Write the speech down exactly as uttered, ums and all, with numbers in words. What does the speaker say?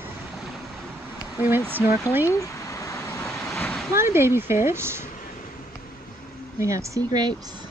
We went snorkeling. A lot of baby fish. We have sea grapes.